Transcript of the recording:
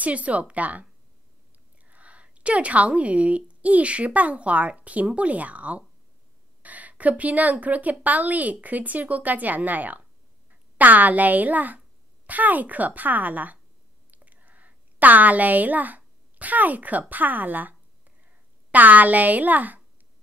수 없다. 这场雨一时半会儿停不了。 그 비는 그렇게 빨리 그칠 것 같지 않아요. 打雷了，太可怕了。打雷了，太可怕了。打雷了。